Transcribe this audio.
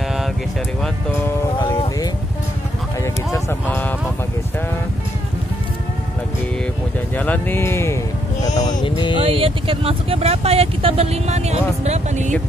Gesha Riwanto. Kali ini Ayah Gesha sama Mama Gesha lagi mau jalan-jalan nih ke Taman Mini. Oh iya, tiket masuknya berapa ya? Kita berlima nih, habis berapa nih? Tiket